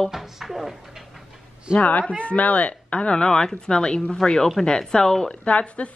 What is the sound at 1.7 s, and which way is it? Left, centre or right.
A woman's voice, left.